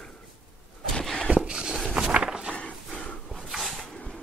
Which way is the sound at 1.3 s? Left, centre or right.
Right.